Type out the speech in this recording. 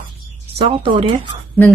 สองตัวเด้